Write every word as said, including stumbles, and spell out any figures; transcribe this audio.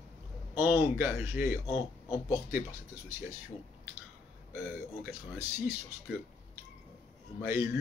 Engagé, en, emporté par cette association euh, en quatre-vingt-six, lorsque on m'a élu.